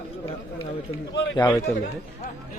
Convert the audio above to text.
59.